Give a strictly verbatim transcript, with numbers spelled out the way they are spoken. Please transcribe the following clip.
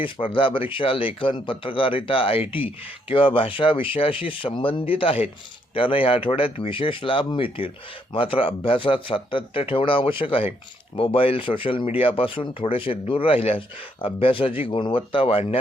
स्पर्धा परीक्षा, लेखन, पत्रकारिता, I T किंवा भाषा विषयाशी संबंधित आहेत, त्यांना या आठवड्यात विशेष लाभ मिळतील. मात्र अभ्यासात सातत्य ठेवणं आवश्यक आहे. मोबाईल, सोशल मीडियापासून थोडेसे दूर राहिल्यास अभ्यासाची गुणवत्ता वाढण्यास.